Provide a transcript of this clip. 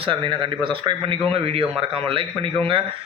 இருந்தீங்கன்னா கண்டிப்பாக சப்ஸ்கிரைப் பண்ணிக்கோங்க. வீடியோ மறக்காமல் லைக் பண்ணிக்கோங்க.